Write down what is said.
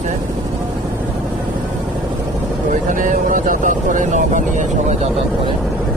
তো এখানে ওরা যাতায়াত করে, নৌকা নিয়ে সবাই যাতায়াত করে।